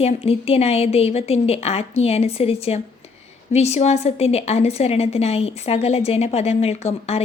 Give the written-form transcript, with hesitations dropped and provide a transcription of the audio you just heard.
നിത്യനായ ദൈവത്തിന്റെ ആജ്ഞയനുസരിച്ച് വിശ്വാസത്തിന്റെ അനുസരണത്തിനായി സകല ജനപദങ്ങൾക്കും.